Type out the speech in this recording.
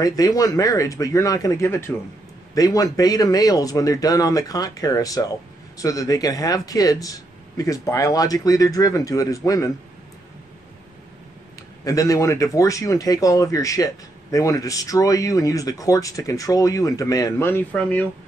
Right? They want marriage, but you're not going to give it to them. They want beta males when they're done on the cock carousel so that they can have kids, because biologically they're driven to it as women. And then they want to divorce you and take all of your shit. They want to destroy you and use the courts to control you and demand money from you.